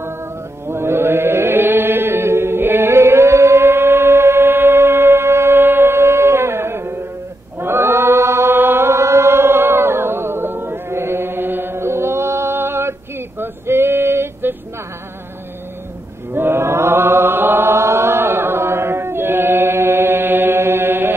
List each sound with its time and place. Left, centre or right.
0.7 s chant: right
13.4 s male singing: right
16.3 s chant: right